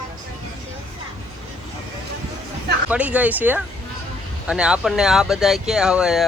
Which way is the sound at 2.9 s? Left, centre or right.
Centre.